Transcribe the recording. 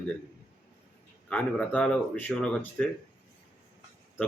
జరిగింది. కానీ వ్రతాల విషయంలోకి వస్తే.